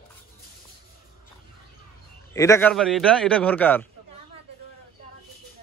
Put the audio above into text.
এটা কার বাড়ি? এটা ঘর কার?